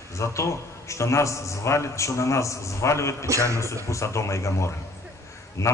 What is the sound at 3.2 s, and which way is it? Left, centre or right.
Speech, right.